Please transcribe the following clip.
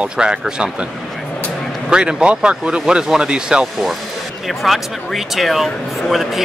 Track or something. Great. And ballpark, what does one of these sell for? The approximate retail for the